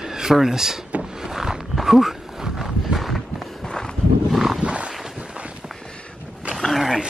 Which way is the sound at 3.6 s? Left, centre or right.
Left.